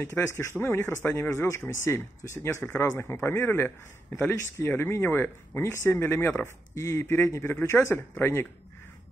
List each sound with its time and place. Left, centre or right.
0.0 s speech: left